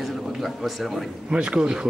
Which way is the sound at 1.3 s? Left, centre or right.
Centre.